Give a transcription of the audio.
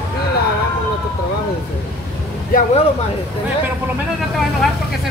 Pila, hagamos nuestro trabajo, dice. Ya huevo, maje. Pero por lo menos no te vas a enojar porque se